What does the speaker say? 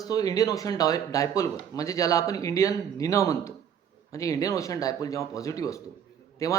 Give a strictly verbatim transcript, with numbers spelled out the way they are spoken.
असतो Indian ocean डाय डायपोलवर, म्हणजे ज्याला आपण इंडियन निना म्हणतो. म्हणजे Indian ocean dipole जेव्हा पॉझिटिव्ह असतो तेव्हा.